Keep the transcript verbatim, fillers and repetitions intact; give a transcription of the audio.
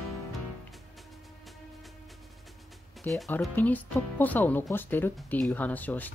で、アルピニストっぽさを残してるっていう話をし